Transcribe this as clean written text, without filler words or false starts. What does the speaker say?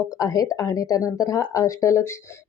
आहेत आणि त्यानंतर हा अष्टलक्ष.